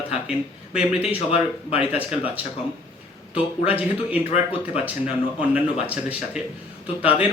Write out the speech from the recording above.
থাকেন বা এমনিতেই সবার বাড়িতে আজকাল বাচ্চা কম, তো ওরা যেহেতু ইন্টারাক্ট করতে পারছেন না অন্যান্য বাচ্চাদের সাথে, তো তাদের।